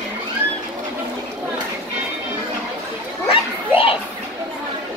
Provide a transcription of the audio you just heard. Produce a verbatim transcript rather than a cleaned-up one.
What's this?